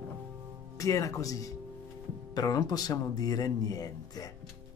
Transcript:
Piena così. Però non possiamo dire niente.